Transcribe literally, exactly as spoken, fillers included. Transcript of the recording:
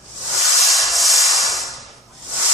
(no speech)